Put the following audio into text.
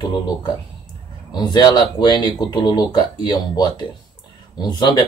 Kutululuka. Nzela Kweni Kutululuka Iambote. Nzambe.